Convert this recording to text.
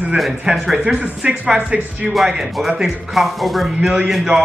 This is an intense race. There's a 6x6 G-Wagon. Oh, that thing's cost over $1 million.